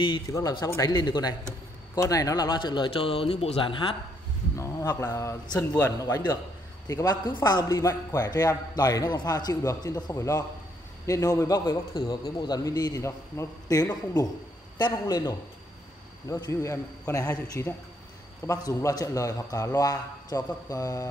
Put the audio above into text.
Thì bác làm sao bác đánh lên được con này. Con này nó là loa trợ lời cho những bộ dàn hát nó hoặc là sân vườn nó đánh được. Thì các bác cứ pha âm ly mạnh khỏe cho em, đẩy nó còn pha chịu được chứ nó không phải lo. Nên hôm bác về bác thử cái bộ dàn mini thì nó tiếng nó không đủ, test nó không lên nổi. Nó chú ý của em, con này 2,9 triệu đấy. Các bác dùng loa trợ lời hoặc là loa cho các.